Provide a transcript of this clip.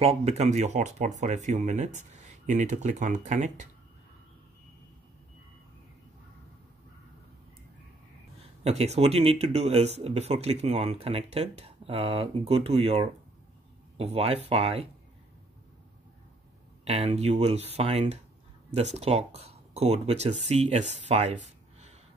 Clock becomes your hotspot for a few minutes. You need to click on connect. Okay, so what you need to do is, before clicking on connected, go to your Wi-Fi and you will find this clock code, which is CS5.